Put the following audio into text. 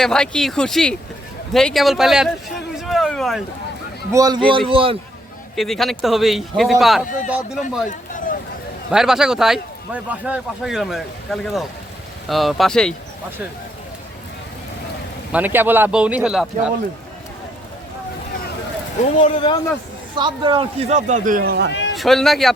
ভাই কি খুশি, যেই কেবল পাইলে। বল বল বল। কেজি খানিক তো হবেই, কেজি পার। দাঁত দিলাম ভাই। ভাইয়ের বাসা কোথায়? ভাই বাসায়, পাশে গেলাম ভাই, কালকে দাও। ও, পাশেই। পাশে। মানে কেবল বউনি হলো আপনার? বলে ও মরে দেন না, চাপ দেন কি চাপ দা দেয়। শৈল নাকি?